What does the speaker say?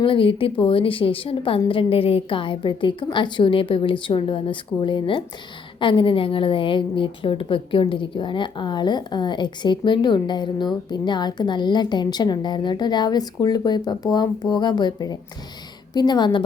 ഞങ്ങൾ വീട്ടിൽ പോയതിന് ശേഷം ഒരു 12:30 ആയപ്പോഴത്തേക്കും അച്ചുവിനെ പോയി വിളിച്ചുകൊണ്ട് വന്നു സ്കൂളിൽ നിന്ന്. അങ്ങനെ ഞങ്ങൾ വീട്ടിലോട്ട് പൊയ്ക്കൊണ്ടിരിക്കുവാണ്. ആൾ എക്സൈറ്റ്മെൻറ്റും ഉണ്ടായിരുന്നു, പിന്നെ ആൾക്ക് നല്ല ടെൻഷൻ ഉണ്ടായിരുന്നു കേട്ടോ രാവിലെ സ്കൂളിൽ പോകാൻ പോയപ്പോഴേ. പിന്നെ വന്ന.